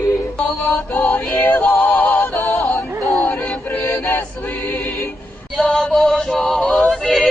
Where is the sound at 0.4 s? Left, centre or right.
Left.